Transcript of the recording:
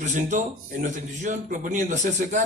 Presentó en nuestra institución proponiendo hacerse cargo.